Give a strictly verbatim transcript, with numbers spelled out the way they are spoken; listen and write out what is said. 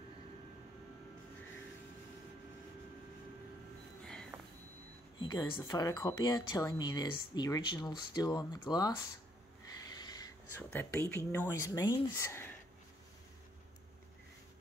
Here goes the photocopier telling me there's the original still on the glass. That's what that beeping noise means.